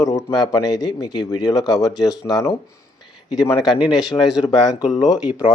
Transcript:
Route map అనేది మీకు ఈ వీడియోలో కవర్ చేస్తున్నాను. ఇది మనకు అన్ని నేషనలైజ్డ్ బ్యాంకుల్లో ఈ.